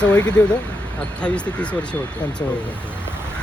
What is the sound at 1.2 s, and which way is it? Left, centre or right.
Speech, centre.